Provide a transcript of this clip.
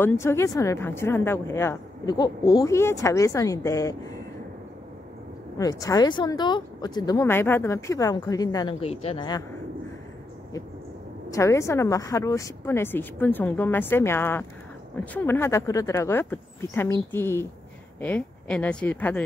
원적외선을 방출한다고 해요. 그리고 5위의 자외선인데, 자외선도 어째 너무 많이 받으면 피부암 걸린다는 거 있잖아요. 자외선은 뭐 하루 10분에서 20분 정도만 쐬면 충분하다 그러더라고요. 비타민 D 에너지 받을.